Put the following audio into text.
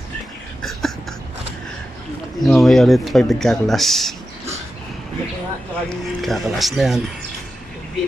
Mamaya ulit pag nagkaklas. Kaklas na yan.